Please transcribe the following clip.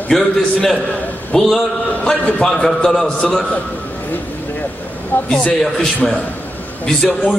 Gövdesine bunlar hangi pankartları astılar? Bize yakışmayan, bize